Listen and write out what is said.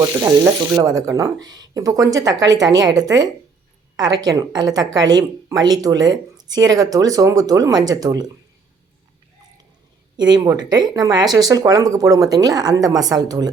போட்டு நல்லா சுருளை வதக்கணும். இப்போ கொஞ்சம் தக்காளி தனியாக எடுத்து அரைக்கணும். அதில் தக்காளி, மல்லித்தூள், சீரகத்தூள், சோம்புத்தூள், மஞ்சத்தூள் இதையும் போட்டுட்டு நம்ம ஆஸ் யூஸ்வல் குழம்புக்கு போடுவோம் பார்த்தீங்களா, அந்த மசால் தூள்.